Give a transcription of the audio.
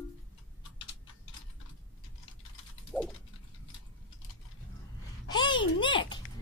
Hey, Nick!